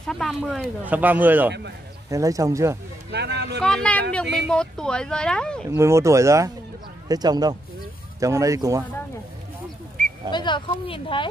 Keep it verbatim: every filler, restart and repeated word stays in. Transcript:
Sắp ba mươi rồi. Sắp ba mươi rồi. Thế lấy chồng chưa? Con em được mười một tuổi rồi đấy. mười một tuổi rồi á? Thế chồng đâu? Chồng ở đây cùng không? À. Bây giờ không nhìn thấy.